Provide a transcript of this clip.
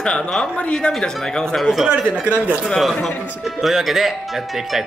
あんまりいい涙じゃない可能性ある。怒られて泣く涙。というわけでやっていきたい。